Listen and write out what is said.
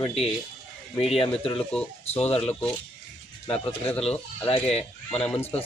Media మిత్రులకు, సోదరులకు నా కృతజ్ఞతలు. అలాగే మన మున్సిపల్.